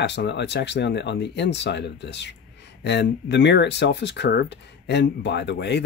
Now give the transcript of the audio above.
It's actually on the inside of this. And the mirror itself is curved. And by the way,